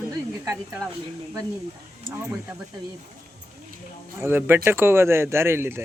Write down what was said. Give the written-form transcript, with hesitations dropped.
ಹಿಂಗೆ ಕರೀತಾಳ ಅವ್ನು, ಬನ್ನಿ ಅಂತ. ಅವಾಗ ಹೋಯ್ತಾ ಬರ್ತವೆ. ಅದು ಬೆಟ್ಟಕ್ಕೆ ಹೋಗೋದು ದಾರಿ ಎಲ್ಲಿದೆ?